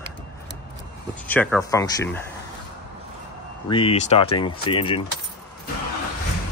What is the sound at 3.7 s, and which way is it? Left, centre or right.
Speech, centre.